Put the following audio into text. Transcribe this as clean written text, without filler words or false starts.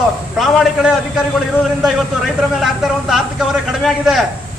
ಪ್ರಾಮಾಣಿಕ ಅಧಿಕಾರಿಗಳು ಇರುವುದರಿಂದ ಇವತ್ತು ರೈತರ ಮೇಲೆ ಆಗ್ತಾ ಇರುವಂತಹ ಆರ್ಥಿಕ ಹೊರೆ ಕಡಿಮೆ ಆಗಿದೆ.